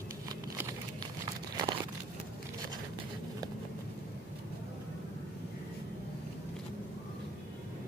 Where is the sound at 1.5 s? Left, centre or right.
Centre.